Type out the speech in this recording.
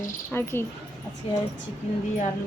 আর কি? আজকে চিকেন দিয়ে আলু।